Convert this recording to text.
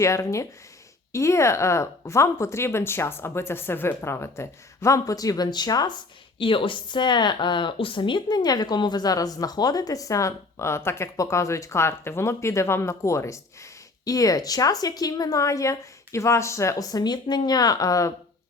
Червні. І вам потрібен час, аби це все виправити. Вам потрібен час, і ось це усамітнення, в якому ви зараз знаходитеся, так як показують карти, воно піде вам на користь. І час, який минає, і ваше усамітнення.